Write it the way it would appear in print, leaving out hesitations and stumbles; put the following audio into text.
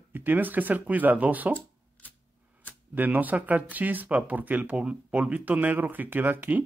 Y tienes que ser cuidadoso de no sacar chispa, porque el polvito negro que queda aquí.